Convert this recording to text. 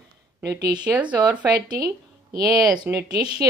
Nutritious or fatty? Yes, nutritious.